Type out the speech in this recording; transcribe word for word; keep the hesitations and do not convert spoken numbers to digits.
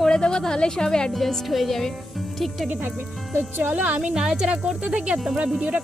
করে দেবো, তাহলে সব অ্যাডজাস্ট হয়ে যাবে, ঠিকঠাকই থাকবে। তো চলো আমি নাড়াচাড়া করতে থাকি আর তোমরা ভিডিওটা।